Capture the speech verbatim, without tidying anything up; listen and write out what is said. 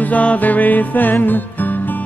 Are very thin.